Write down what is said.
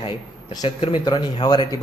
आहे. तर शेतकरी मित्रांनो, ह्या व्हरायटी.